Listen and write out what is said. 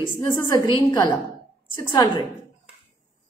This is a green color, 600.